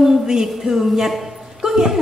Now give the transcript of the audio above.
Việc thường nhật có nghĩa.